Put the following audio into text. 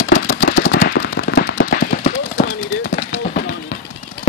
Just post it on you, dude. Just post it on you.